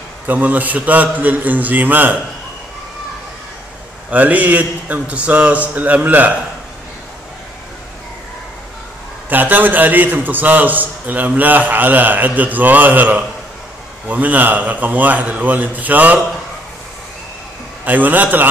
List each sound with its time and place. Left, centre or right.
0.3 s a man's voice: right
4.1 s a man's voice: right
9.3 s a man's voice: right
17.8 s a man's voice: right